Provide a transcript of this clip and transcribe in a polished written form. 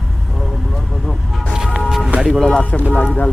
So ನೋಡ್ಬೋದು, ಗಾಡಿಗಳೆಲ್ಲ assemble ಆಗಿದೆ.